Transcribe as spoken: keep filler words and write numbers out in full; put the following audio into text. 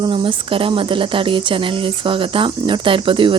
ನಮಸ್ಕಾರ, ಮಧುಲತಾ ಅಡುಗೆ ಚಾನೆಲ್ಗೆ ಸ್ವಾಗತ. ನೋಡ್ತಾ ಇರ್ಬೋದು, ಇವತ್ತು.